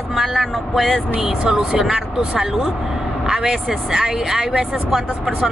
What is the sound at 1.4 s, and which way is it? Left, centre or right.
Speech, centre.